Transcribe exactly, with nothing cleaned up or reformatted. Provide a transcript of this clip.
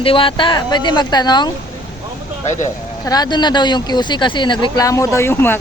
Diwata, pwede magtanong? Pwede. Sarado na daw yung Q C kasi nagreklamo daw yung mga